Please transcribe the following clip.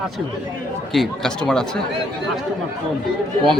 কি কাস্টমার আছে? কাস্টমার কম। কম।